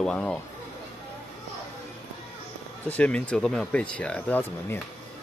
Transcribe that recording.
玩偶，这些名字我都没有背起来，不知道怎么念。